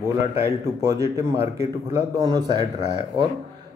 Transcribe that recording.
Volatile to positive market खुला, दोनों side रहा है और।